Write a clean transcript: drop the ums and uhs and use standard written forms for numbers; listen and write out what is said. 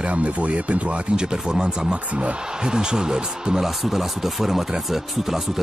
Am nevoie pentru a atinge performanța maximă. Head and Shoulders, până la 100% fără mătreață, 100%